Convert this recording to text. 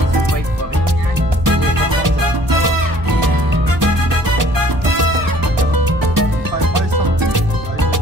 If I buy something, I